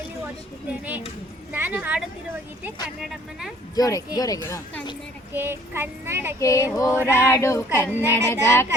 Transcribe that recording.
ಓದುತ್ತಿದ್ದೇನೆ. ನಾನು ಹಾಡುತ್ತಿರುವ ಗೀತೆ ಕನ್ನಡಮ್ಮನ. ಜೋರೆ ಜೋರೆಗೆ. ಕನ್ನಡಕ್ಕೆ ಕನ್ನಡಕ್ಕೆ ಹೋರಾಡು ಕನ್ನಡದ.